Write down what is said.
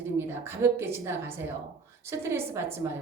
드립니다. 가볍게 지나가세요. 스트레스 받지 말고.